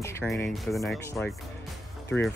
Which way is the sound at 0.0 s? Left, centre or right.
Centre.